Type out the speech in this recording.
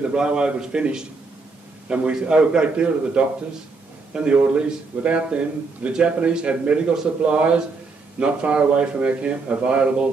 The railway was finished, and we owe a great deal to the doctors and the orderlies. Without them, the Japanese had medical supplies not far away from our camp available.